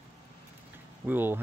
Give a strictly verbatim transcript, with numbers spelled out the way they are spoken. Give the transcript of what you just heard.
We will